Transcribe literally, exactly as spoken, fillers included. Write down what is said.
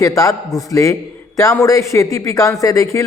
शेतात घुसले, त्यामुळे शेती पिकांचे देखील.